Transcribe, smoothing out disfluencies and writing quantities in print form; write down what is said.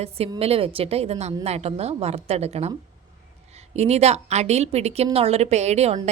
സിമ്മിൽ വെച്ചിട്ട് ഇത് നന്നായിട്ടൊന്ന് വറുത്തെടുക്കണം. ഇനി ഇത് അടിയിൽ പിടിക്കും എന്നുള്ളൊരു പേടിയുണ്ട്.